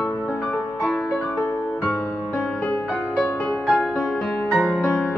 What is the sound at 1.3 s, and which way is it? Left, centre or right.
Music, left.